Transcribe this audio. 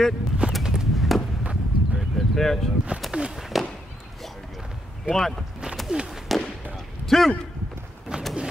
Great pitch. Pitch. Very good. 1, 2.